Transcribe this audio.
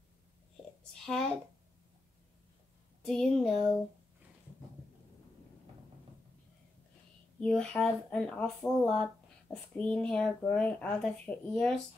His head. Do you know you have an awful lot of green hair growing out of your ears?